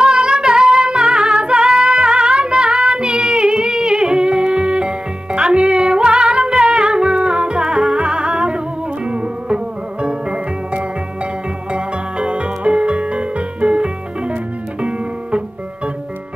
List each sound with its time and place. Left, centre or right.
0.0 s music: right
1.9 s singing: right
10.0 s music: right